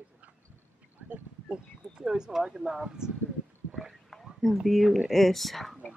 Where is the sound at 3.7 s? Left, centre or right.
Right.